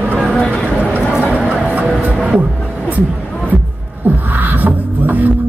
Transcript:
1, 2, 3, what?